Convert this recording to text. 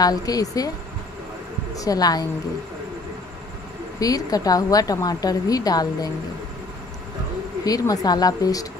डाल के इसे चलाएंगे। फिर कटा हुआ टमाटर भी डाल देंगे। फिर मसाला पेस्ट।